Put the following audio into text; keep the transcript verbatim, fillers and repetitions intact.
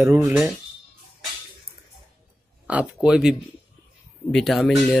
ज़रूर लें। आप कोई भी विटामिन ले।